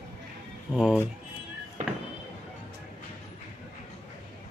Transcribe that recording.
और।